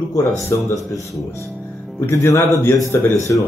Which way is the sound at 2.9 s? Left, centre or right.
Left.